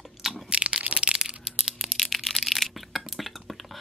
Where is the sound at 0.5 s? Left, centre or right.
Right.